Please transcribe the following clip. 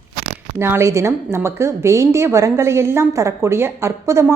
நாளை தினம் நமக்கு வேண்டிய வரங்களை எல்லாம் தரக்கூடிய அற்புதமான.